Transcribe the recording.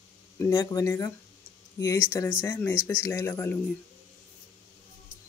नेक बनेगा। ये इस तरह से मैं इस पर सिलाई लगा लूँगी।